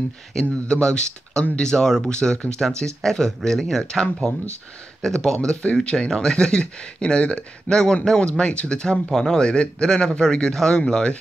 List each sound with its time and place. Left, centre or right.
0.3 s speech: centre
8.9 s speech: centre